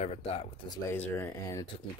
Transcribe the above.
Ever thought with this laser, and it took me